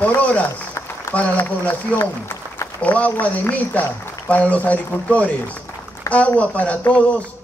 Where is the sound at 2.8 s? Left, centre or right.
Left.